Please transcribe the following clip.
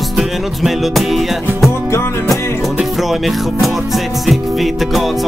Töne und Melodien. Ich will gar nicht mehr. Und ich freue mich auf die Fortsetzung, weiter geht's.